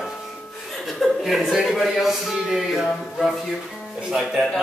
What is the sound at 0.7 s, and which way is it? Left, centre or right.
A man's voice, centre.